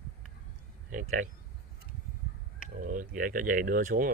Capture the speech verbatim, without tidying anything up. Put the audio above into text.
Hai cây. Rồi, vậy cái giày đưa xuống.